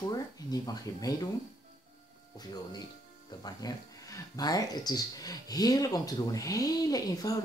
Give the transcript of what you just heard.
Voor en die mag je meedoen. Of je wil niet, dat maakt niet uit. Maar het is heerlijk om te doen. Hele eenvoudige.